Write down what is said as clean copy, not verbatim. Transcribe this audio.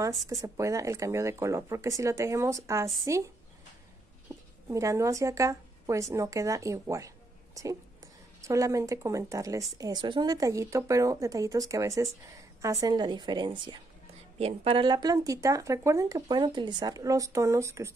Más que se pueda el cambio de color, porque si lo tejemos así, mirando hacia acá, pues no queda igual, ¿sí? Solamente comentarles eso, es un detallito, pero detallitos que a veces hacen la diferencia. Bien, para la plantita, recuerden que pueden utilizar los tonos que ustedes